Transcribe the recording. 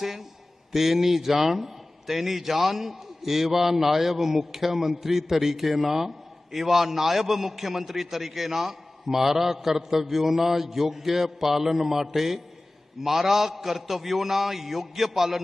તેની જાણ તેની જાણ એવા નાયબ મુખ્યમંત્રી તરીકેના એવા નાયબ મુખ્યમંત્રી તરીકેના મારા કર્તવ્યોના યોગ્ય પાલન માટે મારા કર્તવ્યોના યોગ્ય પાલન.